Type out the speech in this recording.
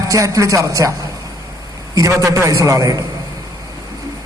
ചാറ്റിൽ ചർച്ച 28 വയസ്സുള്ള ആളായിട്ട്.